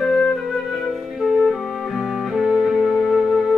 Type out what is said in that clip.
(no speech)